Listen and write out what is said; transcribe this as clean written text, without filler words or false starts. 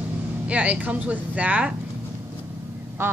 Yeah, it comes with that.